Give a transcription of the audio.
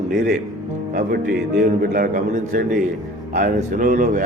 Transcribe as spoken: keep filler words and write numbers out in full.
నీరే. కాబట్టి దేవుని బిడ్డలారా, గమనించండి, ఆయన సెలవులో.